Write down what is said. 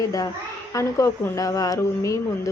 లేదా అనుకోకుండా వారు మీ ముందు.